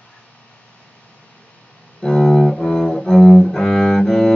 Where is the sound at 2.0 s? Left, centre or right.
Centre.